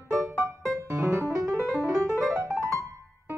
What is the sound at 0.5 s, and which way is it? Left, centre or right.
Music, right.